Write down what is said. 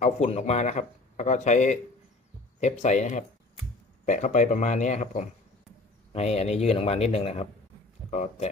เอาฝุ่นออกมานะครับ แล้วก็ใช้ เทปใสนะครับ แปะเข้าไปประมาณนี้ครับผม ให้อันนี้ยื่นออกมานิดนึงนะครับแล้วก็แตะ